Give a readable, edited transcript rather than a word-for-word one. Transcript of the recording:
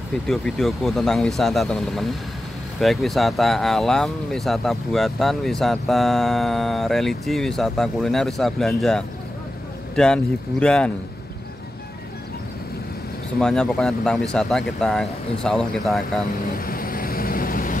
Video-videoku tentang wisata teman-teman. Baik wisata alam, wisata buatan, wisata religi, wisata kuliner, wisata belanja, dan hiburan. Semuanya pokoknya tentang wisata, kita insya Allah kita akan.